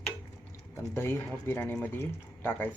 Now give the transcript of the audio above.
तर दही हा बिर्याणीमध्ये टाकायचा.